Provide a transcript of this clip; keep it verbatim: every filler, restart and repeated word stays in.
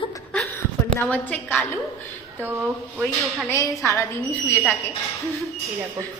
ওর নাম হচ্ছে কালু। তো ওই ওখানে সারাদিনই শুয়ে থাকে। এই দেখো।